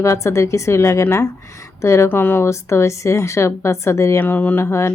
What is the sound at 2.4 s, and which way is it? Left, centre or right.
A woman's voice, left.